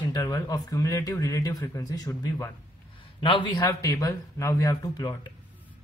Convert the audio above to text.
Interval of cumulative relative frequency should be 1. Now we have table, now we have to plot.